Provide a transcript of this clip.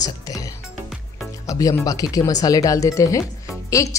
सकते हैं। अभी हम बाकी के मसाले डाल देते हैं। 1